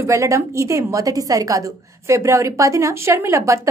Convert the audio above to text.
వెళ్లడం ఇదే మొదటిసారి కాదు. ఫిబ్రవరి 10న షర్మిల భర్త